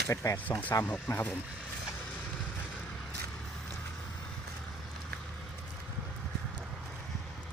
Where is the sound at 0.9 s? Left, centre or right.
Left.